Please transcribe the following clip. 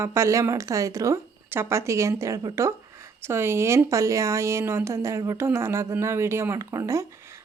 ಪಲ್ಯ ಮಾಡ್ತಾಯಿದ್ರು ಚಪಾತಿಗೆ ಅಂತ ಹೇಳ್ಬಿಟ್ಟು. ಸೊ ಏನು ಪಲ್ಯ ಏನು ಅಂತಂದು ಹೇಳ್ಬಿಟ್ಟು ನಾನು ಅದನ್ನು ವೀಡಿಯೋ ಮಾಡಿಕೊಂಡೆ.